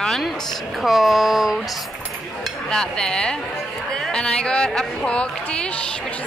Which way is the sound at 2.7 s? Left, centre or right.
Centre.